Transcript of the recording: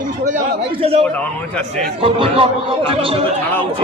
আমার মনে হচ্ছে আর প্রত্যেককে অনুরোধ করছি। ছাড়া উচিত।